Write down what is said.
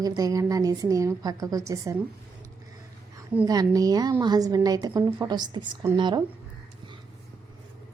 మీరు దిగండి అనేసి నేను పక్కకు వచ్చేసాను. ఇంకా అన్నయ్య మా హస్బెండ్ అయితే కొన్ని ఫొటోస్ తీసుకున్నారు.